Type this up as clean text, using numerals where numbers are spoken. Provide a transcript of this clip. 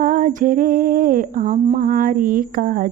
રે અમારી.